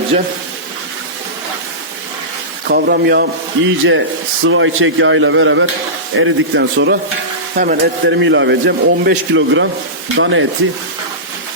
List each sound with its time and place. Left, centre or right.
2.6 s a man's voice: right